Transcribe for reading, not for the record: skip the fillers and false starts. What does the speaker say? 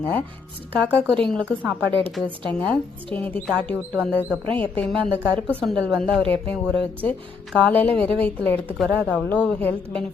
காக்கா குருவிங்களுக்கு சாப்பாடு எடுத்து வச்சிட்டேங்க. ஸ்ரீநிதி தாட்டி விட்டு வந்ததுக்கப்புறம் எப்பயுமே அந்த கருப்பு சுண்டல் வந்து அவர் எப்பயும் ஊற வச்சு காலையில் வெறும் வயிற்றுல எடுத்துக்கு வர அது அவ்வளோ ஹெல்த் பெனிஃபிட்.